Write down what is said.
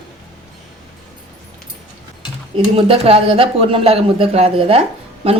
ఇది ముద్దకు రాదు కదా, పూర్ణంలాగా ముద్దకు రాదు కదా. మనం.